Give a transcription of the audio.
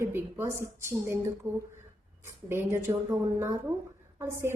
Big boss ఇచ్చింది ఎందుకు? Danger జోన్లో ఉన్నారు, వాళ్ళు సేవ్.